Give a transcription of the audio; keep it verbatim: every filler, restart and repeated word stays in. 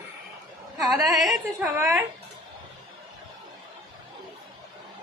খাওয়া দাওয়া হয়ে গেছে সবার?